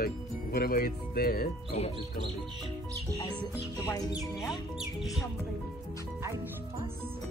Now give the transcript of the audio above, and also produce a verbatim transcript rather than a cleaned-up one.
Whatever it's there, how much it's gonna be? As it, the way it is now, this one will be eighty plus.